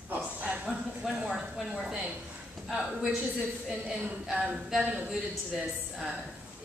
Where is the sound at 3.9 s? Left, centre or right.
Centre.